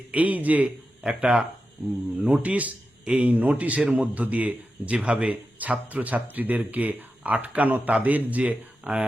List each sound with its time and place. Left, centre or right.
0.1 s a man's voice: right
1.8 s speech: centre
2.4 s a man's voice: right